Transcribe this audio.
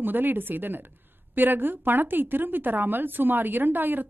முதலீடு செய்தனர். பிறகு பணத்தை திரும்பித் தராமல் சுமார் 2000.